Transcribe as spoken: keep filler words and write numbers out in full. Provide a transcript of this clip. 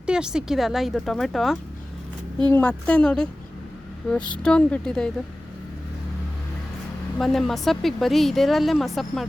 ಅಷ್ಟು ಸಿಕ್ಕಿದೆ ಅಲ್ಲ ಇದು ಟೊಮೆಟೊ. ಈಗ ಮತ್ತೆ ನೋಡಿ ಎಷ್ಟೊಂದು ಬಿಟ್ಟಿದೆ ಇದು. ಮೊನ್ನೆ ಮಸಪ್ಪಿಗೆ ಬರೀ ಇದರಲ್ಲೇ ಮಸಪ್ಪು ಮಾಡಿ.